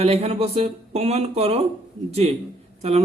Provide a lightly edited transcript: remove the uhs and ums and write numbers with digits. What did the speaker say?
তাহলে এখানে বলছে প্রমাণ করো যে, তাহলে আমরা।